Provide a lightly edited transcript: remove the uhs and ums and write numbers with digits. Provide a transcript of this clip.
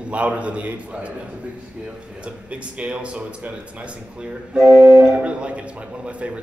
Louder than the 8 foot. Right, it's a big scale. It's a big scale, so it's nice and clear. I really like it. It's one of my favorite.